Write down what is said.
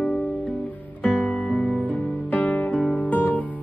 (no speech)